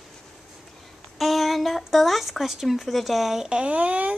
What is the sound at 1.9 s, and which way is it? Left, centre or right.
Speech, centre.